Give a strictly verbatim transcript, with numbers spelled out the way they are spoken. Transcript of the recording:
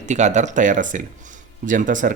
आधार तयार असेल. जनता सरकार.